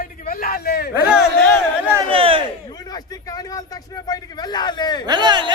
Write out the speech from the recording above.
బయటికి వెళ్ళాలి. వెళ్ళాలి, వెళ్ళాలి. యూనివర్సిటీ కాని వాళ్ళు తక్షణమే బయటికి వెళ్ళాలి. వెళ్ళాలి.